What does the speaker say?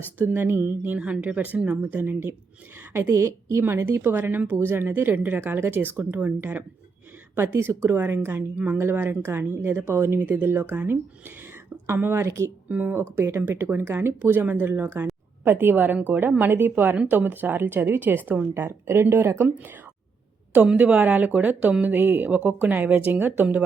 వస్తుందని నేను 100% నమ్ముతానండి. అయితే ఈ మణిదీప వరణం పూజ అనేది రెండు రకాలుగా చేసుకుంటూ ఉంటారు. ప్రతి శుక్రవారం కానీ, మంగళవారం కానీ, లేదా పౌర్ణమి తిథుల్లో కానీ అమ్మవారికి ఒక పీఠం పెట్టుకొని కానీ, పూజా మందిరంలో కానీ ప్రతి వారం కూడా మణిదీప వారం 9 సార్లు చదివి చేస్తూ ఉంటారు. రెండో రకం 9 వారాలు కూడా 9 ఒక్కొక్క నైవేద్యంగా 9.